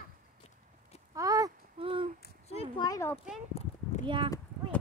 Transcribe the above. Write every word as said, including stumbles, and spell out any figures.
Ah, uh, Should we pry it open? Yeah. Wait.